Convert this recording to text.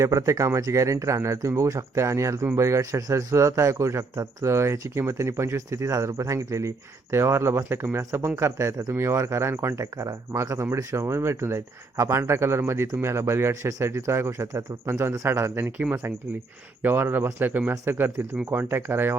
प्रत्येक कामाची गॅरंटी राहणार, तुम्ही बघू शकता. आणि याला तुम्ही बैलगाडी शर्यत सुद्धा तयार करू शकता. तर ह्याची किंमत त्यांनी 25 ते 30 हजार रुपये सांगितलेली. तर व्यवहारला बसल्या कमी जास्त पण करता येतं. तुम्ही व्यवहार करा आणि कॉन्टॅक्ट करा. मालकाचा नंबर डिस्क्रिप्शनमध्ये भेटून जाईल. हा पांढऱ्या कलरमध्ये तुम्ही याला बैलगाडी शर्यतीसाठी तयार करू शकता. तर 55 ते 60 हजार त्यांनी किंमत सांगितलेली. व्यवहाराला बसल्या कमी जास्त करतील. तुम्ही कॉन्टॅक्ट करा. व्यवहार.